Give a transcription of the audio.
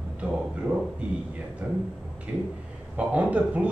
Dobro, i 1, ok. Pa onda plus.